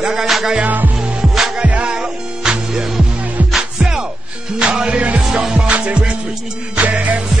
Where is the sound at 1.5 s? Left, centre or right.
Right.